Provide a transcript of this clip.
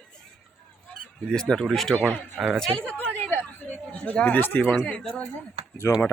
વિદેશના ટુરિસ્ટો પણ આવ્યા છે, વિદેશથી પણ જોવા માટે.